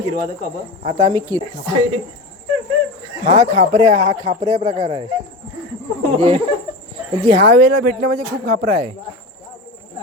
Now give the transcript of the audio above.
आता आम्ही हा खापऱ्या प्रकार आहे. म्हणजे म्हणजे ह्या वेळेला भेटणं म्हणजे खूप खापरा आहे.